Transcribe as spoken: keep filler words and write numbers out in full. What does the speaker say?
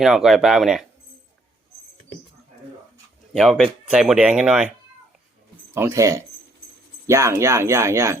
พี่น้องก้อยปลามาเนี่ย เดี๋ยวไปใส่หมูแดงให้หน่อย ของแท้ ย่างย่างย่างย่าง